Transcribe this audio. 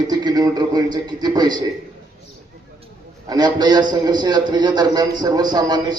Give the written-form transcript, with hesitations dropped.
किती किलोमीटर पर्यंत किती पैसे आणि आपल्या या संघर्ष यात्रेच्या दरम्यान सर्वसामान्य.